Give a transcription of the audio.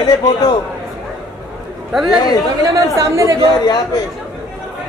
पहले फोटो। रवीना जी, रवीना मैम सामने देखो। यहाँ पे।